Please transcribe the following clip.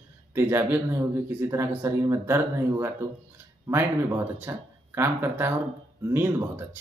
तेजाबियत नहीं होगी, किसी तरह का शरीर में दर्द नहीं होगा, तो माइंड भी बहुत अच्छा काम करता है और नींद बहुत अच्छी।